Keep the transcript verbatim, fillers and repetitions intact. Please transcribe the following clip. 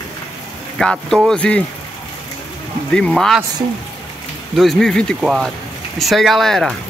quatorze de março de dois mil e vinte e quatro. Isso aí, galera.